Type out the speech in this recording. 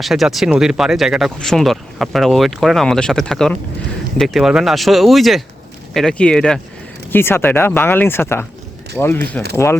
বাসায় যাচ্ছি নদীর পাড়ে, জায়গাটা খুব সুন্দর, আপনারা ওয়েট করেন, আমাদের সাথে থাকুন, দেখতে পারবেন। আর ওই যে এটা কি ছাতা, এটা বাঙালিং ছাতা, ওয়ার্ল্ড ভিশন।